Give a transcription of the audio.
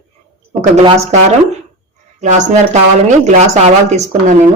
ఒక గ్లాస్ కారం, గ్లాసున్నర కావాలని గ్లాస్ ఆవాలు తీసుకున్నాను నేను.